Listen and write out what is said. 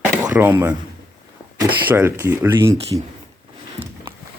Chromy, uszczelki, linki.